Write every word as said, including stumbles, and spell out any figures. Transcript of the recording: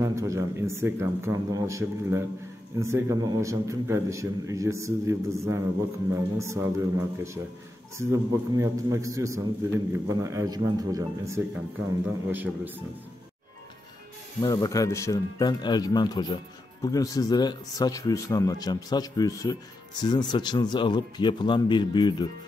Hocam Instagram kanalından ulaşabilirler. Instagram'dan ulaşan tüm kardeşlerimin ücretsiz yıldızname bakımlarını sağlıyorum arkadaşlar. Siz de bu bakımı yaptırmak istiyorsanız dediğim gibi bana Ercüment Hocam Instagram kanalından ulaşabilirsiniz. Merhaba kardeşlerim, ben Ercüment Hoca. Bugün sizlere saç büyüsünü anlatacağım. Saç büyüsü sizin saçınızı alıp yapılan bir büyüdür.